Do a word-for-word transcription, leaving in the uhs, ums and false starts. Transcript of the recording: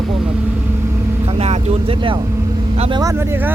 พงครับ ข้างหน้าจูนเสร็จแล้วเอาแม่วันสวัสดีครับ